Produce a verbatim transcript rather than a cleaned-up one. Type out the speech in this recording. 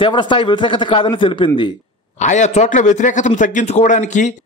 తీవ్రస్థాయి వ్యతిరేకత కాదని తెలిపింది. ఆయా చోట్ల వ్యతిరేకతను తగ్గించుకోవడానికి